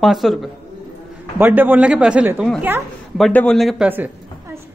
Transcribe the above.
500 रुपये। बर्थडे बोलने के पैसे लेता हूँ मैं। क्या? बर्थडे बोलने के पैसे।